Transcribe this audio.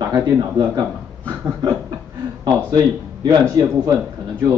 打开电脑不知道干嘛。好，所以浏览器的部分可能就。